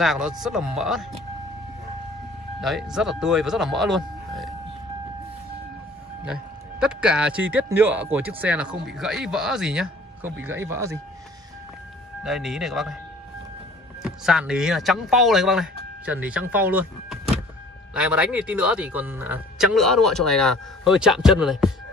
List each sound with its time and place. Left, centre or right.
0.0 s speech: centre
2.6 s speech: centre
6.2 s speech: centre
12.2 s speech: centre
14.0 s speech: centre